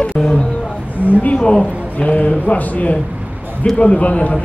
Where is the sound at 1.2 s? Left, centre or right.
Left.